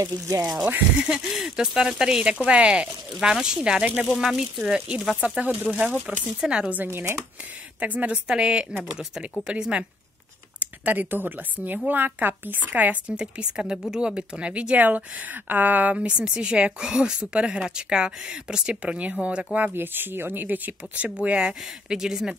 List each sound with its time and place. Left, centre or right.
0.9 s speech: centre
6.9 s speech: right
7.8 s speech: right
10.6 s speech: right
13.1 s speech: centre
19.7 s speech: right; by 22.3 s centre